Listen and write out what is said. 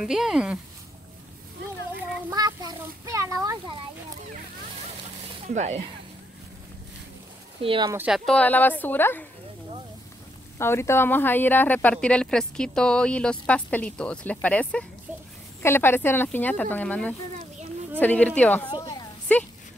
Bien. Mire, más rompía la bolsa la llevo. Vaya. Y llevamos ya toda la basura. Ahorita vamos a ir a repartir el fresquito y los pastelitos. ¿Les parece? Sí. ¿Qué le parecieron las piñatas, don Emanuel? ¿Se divirtió? Sí. Sí.